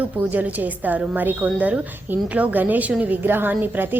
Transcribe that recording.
పూజలు చేస్తారు. మరికొందరు ఇంట్లో గణేశుని విగ్రహాన్ని.